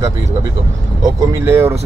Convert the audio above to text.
Capito, capito? O con 1000 euro.